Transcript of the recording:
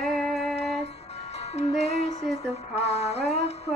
This is the power of